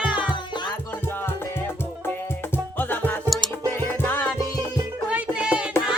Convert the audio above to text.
আগুন জ্বলে বুকে, ও জ্বালা সইতে নারী। কইতে।